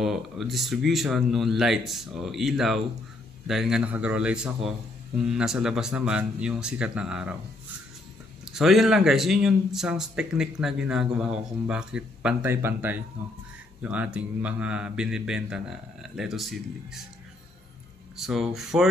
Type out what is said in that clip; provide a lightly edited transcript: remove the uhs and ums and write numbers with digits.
Distribution ng lights o ilaw, dahil nga naka-grow lights ako, kung nasa labas naman yung sikat ng araw. So yun lang guys, yun yung isang technique na ginagawa ko kung bakit pantay-pantay, no, yung ating mga binibenta na lettuce seedlings. So for